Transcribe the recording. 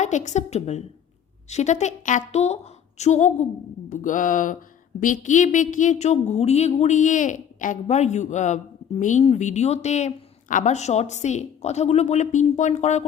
Acceptable. সেটাতে এত চোখ বেঁকিয়ে বেঁকিয়ে, চোখ ঘুরিয়ে ঘুরিয়ে, একবার মেইন ভিডিওতে আবার শর্টসে কথাগুলো বলে পিন পয়েন্ট করার।